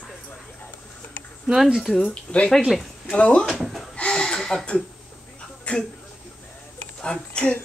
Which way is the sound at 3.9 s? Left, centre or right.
Centre.